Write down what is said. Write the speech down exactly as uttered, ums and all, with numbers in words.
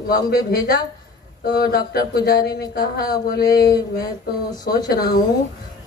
बॉम्बे भेजा। तो डॉक्टर पुजारी ने कहा, बोले मैं तो सोच रहा हूँ।